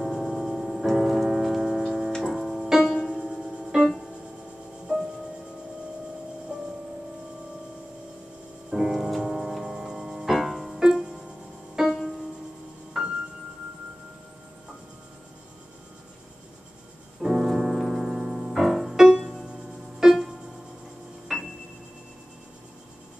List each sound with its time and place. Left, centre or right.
0.0 s tick-tock: centre
2.3 s music: centre
3.1 s music: centre
4.9 s music: centre
8.6 s music: centre
9.8 s tick-tock: centre
10.3 s music: centre
10.8 s music: centre
12.9 s music: centre
17.2 s music: centre
21.3 s a sound: centre